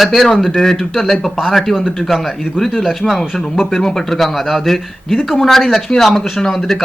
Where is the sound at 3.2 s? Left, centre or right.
Centre.